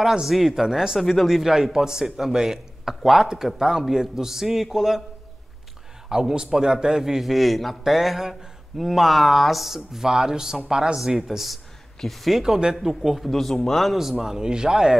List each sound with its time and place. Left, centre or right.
0.0 s a man's voice: centre
0.9 s a man's voice: centre
6.0 s a man's voice: centre
10.0 s a man's voice: centre
11.1 s a man's voice: centre
12.4 s a man's voice: centre
13.2 s a man's voice: centre
13.9 s a man's voice: centre